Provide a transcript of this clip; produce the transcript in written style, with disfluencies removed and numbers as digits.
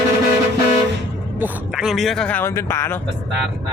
โอ้ดังอย่างดีนะข้างๆมันเป็นป่าเนาะ สตาร์ท